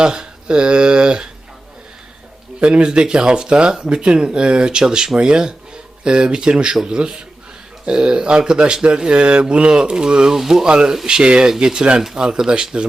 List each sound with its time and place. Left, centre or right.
0.0 s speech: right
2.6 s speech: right